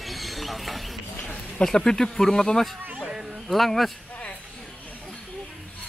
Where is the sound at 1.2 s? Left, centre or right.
Left.